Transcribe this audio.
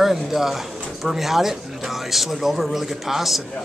And Burmy had it, and he slid it over, a really good pass. And